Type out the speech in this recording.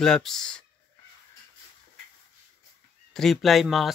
Gloves, 3-ply mask.